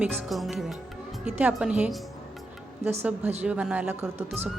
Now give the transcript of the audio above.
Mix करून घेऊया. इथे आपण हे जसं भजे बनवायला करतो तसं.